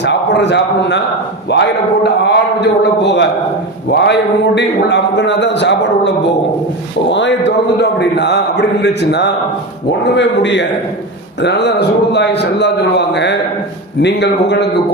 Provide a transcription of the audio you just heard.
சாப்பிடணும்னா வாயில போட்டு ஆரம்பிச்சு உள்ள போகாது. வாயை மூடி உள்ள அமுக்குனா தான் சாப்பாடு உள்ள போகும். வாயை திறந்துட்டோம் அப்படின்னா அப்படி நின்றுச்சுன்னா ஒண்ணுமே முடியாது. அதனாலதான் ரசூலுல்லாஹி ஸல்லல்லாஹு சொல்லுவாங்க, நீங்கள் உங்களுக்கு